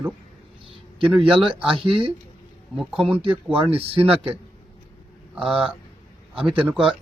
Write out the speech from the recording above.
কিন্তু ইয়ালৈ আহি মুখ্যমন্ত্ৰীয়ে কোৱাৰ নিচিনাকে আমি তেনেকুৱা।